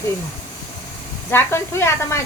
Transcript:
झाकण ठेवूया आता.